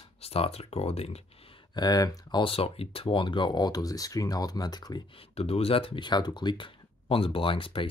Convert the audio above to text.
Start recording. Also, it won't go out of the screen automatically. To do that, we have to click on the blank space.